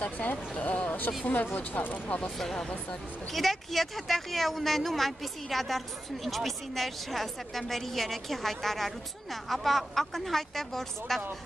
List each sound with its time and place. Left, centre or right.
0.2 s speech: left
0.7 s a sound: left
1.2 s speech: left
2.0 s speech: left
2.3 s speech: centre